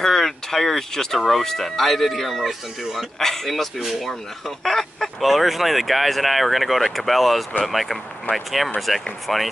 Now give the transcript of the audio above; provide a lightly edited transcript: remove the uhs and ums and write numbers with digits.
Heard tires just a roasting. I did hear them roasting too. They must be warm now. Well, originally the guys and I were going to go to Cabela's, but my camera's acting funny,